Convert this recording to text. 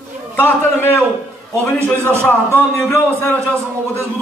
Tatăl meu a venit și a zis așa: Doamne, eu vreau în seara aceasta să mă botez cu